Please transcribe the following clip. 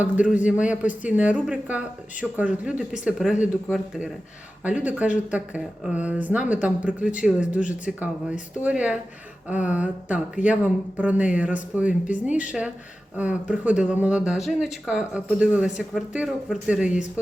Так, друзі, моя постійна рубрика "Що кажуть люди після перегляду квартири". А люди кажуть таке: з нами там приключилась дуже цікава історія. Так, я вам про неї розповім пізніше. Приходила молода жіночка, подивилася квартиру, квартира їй сподобалася.